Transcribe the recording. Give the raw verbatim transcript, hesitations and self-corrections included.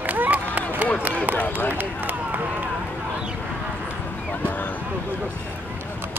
The boys, good job, right? Bummer.